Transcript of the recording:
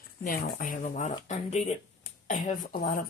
Now, I have a lot of